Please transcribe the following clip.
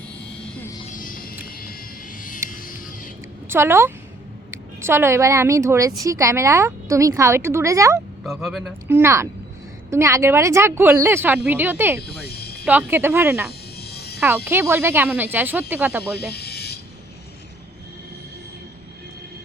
চলো চলো, এবারে আমি ধরেছি ক্যামেরা, তুমি খাও, একটু দূরে যাও। টক হবে না? না, তুমি আগের বারে যা করলে শর্ট ভিডিওতে, খেতে পারি না। টক খেতে পারে না। খাও, খেয়ে বলবে কেমন হয়েছে, আর সত্যি কথা বলবে।